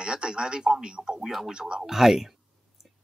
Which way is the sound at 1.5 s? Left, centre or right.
Right.